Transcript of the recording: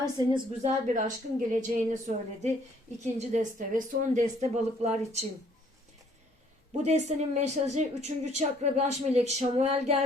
Güzel bir aşkın geleceğini söyledi. İkinci deste ve son deste balıklar için. Bu destenin mesajı 3. çakra baş melek Şamuel geldi.